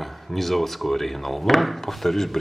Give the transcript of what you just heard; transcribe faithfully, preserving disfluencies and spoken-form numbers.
Не заводской оригинал, но, повторюсь,